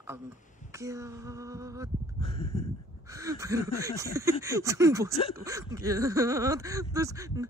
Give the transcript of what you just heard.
Ang cute. Pero yung boses ko, cute. Tapos,